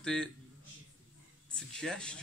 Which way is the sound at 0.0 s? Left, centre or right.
Centre.